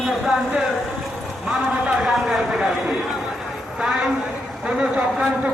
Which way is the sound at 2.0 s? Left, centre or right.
Centre.